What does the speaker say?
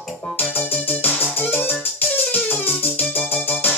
(no speech)